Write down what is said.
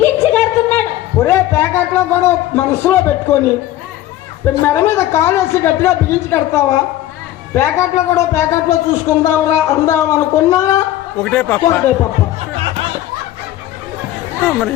బిగించి కడుతున్నాడు. ఒరే ప్యాకెట్లో కూడా మనసులో పెట్టుకొని మెడ మీద కాలేసి గట్టిగా బిగించి కడతావా? ప్యాకెట్లో కూడా ప్యాకెట్లో చూసుకుందాంరా అందాం అనుకున్నా. ఒకటే పప్ప. ఒకటే పప్ప. మరి.